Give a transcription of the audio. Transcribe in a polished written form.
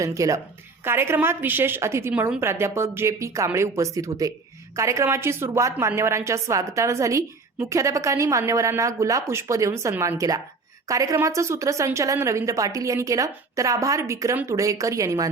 केलं. कार्यक्रमात विशेष अतिथी म्हणून प्राध्यापक जे. पी. कांबळे उपस्थित होते. कार्यक्रमाची सुरुवात मान्यवरांच्या स्वागतानं झाली. मुख्याध्यापकांनी मान्यवरांना गुलाब पुष्प देऊन सन्मान केला. कार्यक्रमाचं सूत्रसंचालन रवींद्र पाटील यांनी केलं, तर आभार विक्रम तुडयेकर यांनी मानले.